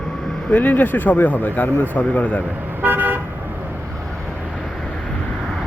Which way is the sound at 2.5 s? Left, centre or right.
Right.